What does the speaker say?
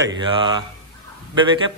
BW.